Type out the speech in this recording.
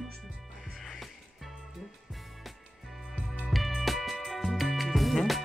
Можно спать.